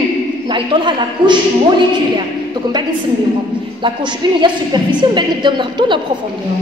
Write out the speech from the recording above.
نعيطوا لها la couche moléculaire. Donc من بعد نسميوها la couche 1 هي superficielle، من بعد نبداو نهبطوا la profondeur.